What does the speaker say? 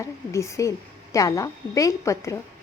दिसेल त्याला बेलपत्र.